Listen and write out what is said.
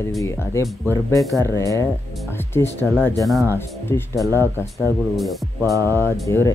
ಇದೀವಿ. ಅದೇ ಬರ್ಬೇಕಾದ್ರೆ ಅಷ್ಟಿಷ್ಟೆಲ್ಲ ಜನ, ಅಷ್ಟಿಷ್ಟೆಲ್ಲ ಕಷ್ಟಗಳು, ಯಪ್ಪಾ ದೇವ್ರೆ.